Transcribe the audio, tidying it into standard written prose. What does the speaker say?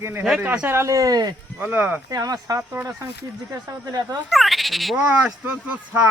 এ কাশের আলী। বলো। আমার ছাত্রটার সঙ্গে কি জিজ্ঞাসা করতে এত? বয়স তো।